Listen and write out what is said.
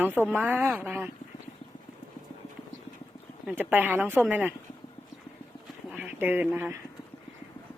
น้องส้มมากนะคะ มันจะไปหาน้องส้มไหมน่ะ นะคะเดินนะคะ